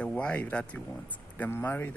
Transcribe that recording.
The wife that you want, the marriage.